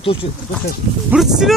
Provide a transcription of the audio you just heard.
Vur.